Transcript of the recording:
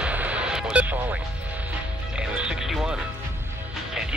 Was falling. And 61. And